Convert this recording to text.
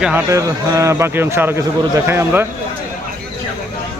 হাটের বাকি অংশ আরো কিছু গরু দেখাই আমরা।